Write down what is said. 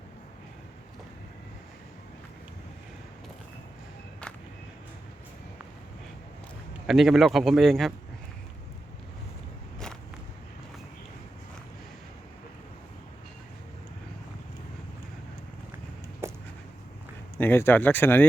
อันนี้ก็เป็นรถของผมเองครับ นี่ก็จอดลักษณะนี้